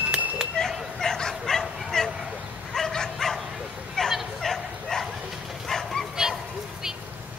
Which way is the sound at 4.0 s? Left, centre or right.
Centre.